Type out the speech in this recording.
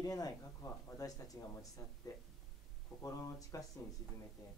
れない過去は私たちが持ち去って、心の地下室に沈めて。